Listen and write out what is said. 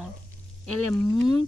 Ela é muito